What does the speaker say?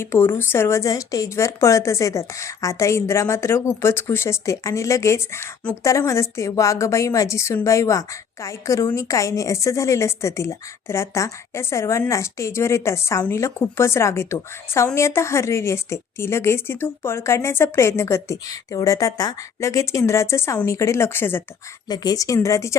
पोरू सर्वजण स्टेजवर पळतच येतात. आता इंद्रा मात्र खूपच खुश असते आणि लगेच मुक्ताला म्हणत असते, वा गं बाई माझी सुनबाई वा, काय करू नि काय नाही असं झालेलं असतं तिला. तर आता या सर्वांना स्टेजवर येतात सावनीला खूपच राग येतो. सावनी आता हरलेली असते. ती लगेच तिथून पळ काढण्याचा प्रयत्न करते. तेवढ्यात आता लगेच इंद्राचं सावनीकडे लक्ष जातं. लगेच इंद्रा तिच्या